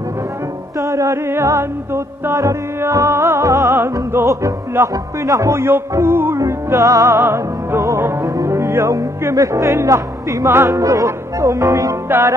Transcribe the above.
Tarareando, tarareando, las penas voy ocultando, y aunque me estén lastimando con mi.